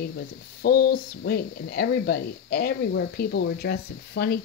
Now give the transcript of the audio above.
Was in full swing, and everybody, everywhere, people were dressed in funny